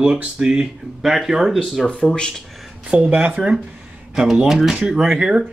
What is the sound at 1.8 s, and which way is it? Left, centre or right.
Speech, left.